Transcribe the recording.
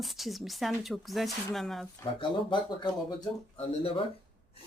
Nasıl çizmiş? Sen de çok güzel çizmen lazım. Bakalım, bak bakalım babacığım. Annene bak.